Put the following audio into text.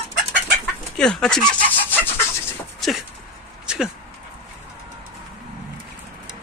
Gel hadi çık çık çık çık çık çık. Çıkın.